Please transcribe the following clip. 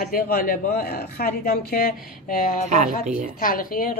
از این قالبا خریدم که تلقیه.